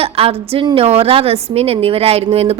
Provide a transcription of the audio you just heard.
അർജുൻ, നോറ, റസ്മിൻ എന്നിവരായിരുന്നു എന്ന്.